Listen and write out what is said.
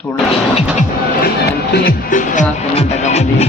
आणखी एक शाळा कर्नाटकामध्ये.